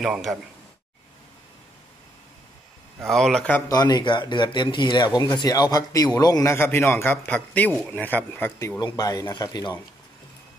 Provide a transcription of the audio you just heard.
น้องครับ เอาละครับ ตอนนี้ก็เดือดเต็มที่แล้ว ผมก็สิเอาผักติ้วลงนะครับ พี่น้องครับ ผักติ้วนะครับ ผักติ้วลงไปนะครับ พี่น้อง